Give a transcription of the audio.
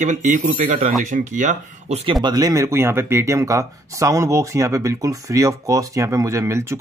केवल 1 रुपए का ट्रांजेक्शन किया, उसके बदले मेरे को यहाँ पे पेटीएम का साउंड बॉक्स यहाँ पे बिल्कुल free of cost यहाँ पे मुझे मिल चुका।